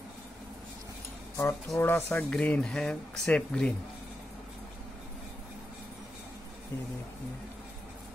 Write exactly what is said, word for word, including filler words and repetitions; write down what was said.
और थोड़ा सा ग्रीन है, सेप ग्रीन। ये देखिए।